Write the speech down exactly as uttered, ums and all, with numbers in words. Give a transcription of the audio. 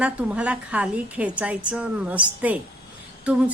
तुम्हाला खाली खेचायचं नसते. तुमचं.